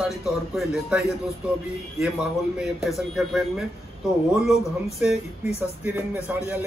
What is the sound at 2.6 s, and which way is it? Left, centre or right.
Speech, centre.